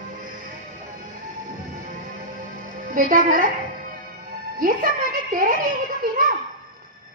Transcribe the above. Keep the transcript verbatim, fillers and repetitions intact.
बेटा भरत, ये सब मैंने तेरे लिए ही तो की ना।